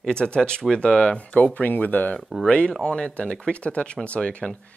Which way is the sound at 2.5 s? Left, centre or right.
Left.